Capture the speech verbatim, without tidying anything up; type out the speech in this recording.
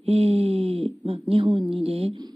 えーま、日本にで。